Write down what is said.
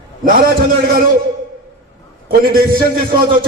నారా చంద్రబాబు గారు కొన్ని డెసిషన్ తీసుకోవాల్సి వచ్చింది.